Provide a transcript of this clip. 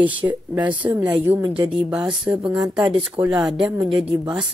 Bahasa Melayu menjadi bahasa pengantar di sekolah dan menjadi bahasa